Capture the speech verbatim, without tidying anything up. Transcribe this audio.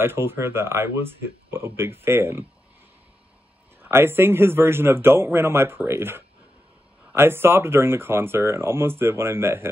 I told her that I was a big fan. I sang his version of Don't Rain on My Parade. I sobbed during the concert and almost did when I met him.